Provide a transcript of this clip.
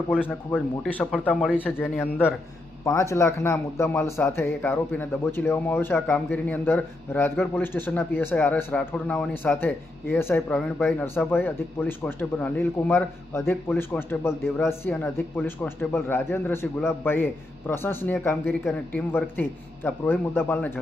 પોલીસને ખૂબ જ મોટી સફળતા મળી છે, જેની અંદર 5 લાખના મુદ્દામાલ સાથે એક આરોપીને દબોચી લેવામાં આવ્યો છે. આ કામગીરીની અંદર રાજગઢ પોલીસ સ્ટેશનના પીએસઆઈ RS Rathod નાઓની સાથે એએસઆઈ પ્રવીણભાઈ નરસાભાઈ, અધિક પોલીસ કોન્સ્ટેબલ અનિલ કુમાર, અધિક પોલીસ કોન્સ્ટેબલ દેવરાજસિંહ અને અધિક પોલીસ કોન્સ્ટેબલ રાજેન્દ્રસિંહ ગુલાબભાઈએ પ્રશંસનીય કામગીરી કરીને ટીમ વર્કથી આ પ્રોહી મુદ્દામાલને.